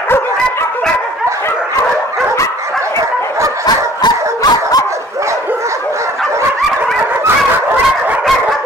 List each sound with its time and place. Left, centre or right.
3.6 s dog: left